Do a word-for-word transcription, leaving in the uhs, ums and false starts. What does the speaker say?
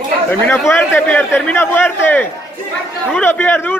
Termina fuerte, Pierre, termina fuerte. Duro, Pierre, duro.